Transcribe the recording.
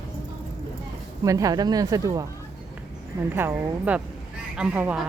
เหมือนแถวดำเนินสะดวก เหมือนแถวแบบ อัมพวา